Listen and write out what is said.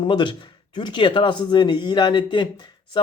Türkiye tarafsızlığını ilan etti.